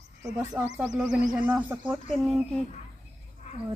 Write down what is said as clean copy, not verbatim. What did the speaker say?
तो बस आप सब लोगों ने जो है ना सपोर्ट करनी इनकी। और।